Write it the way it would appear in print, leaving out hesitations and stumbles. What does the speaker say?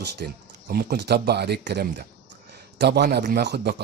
10، فممكن تطبق عليه الكلام ده. طبعا قبل ما اخد.